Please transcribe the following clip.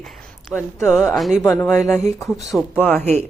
बनतं आणि बनवायलाही खूप सोपं आहे.